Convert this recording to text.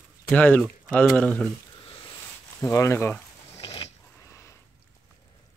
दिखा दे लो हाथ मेरा छोड़ दो, निकाल निकाल।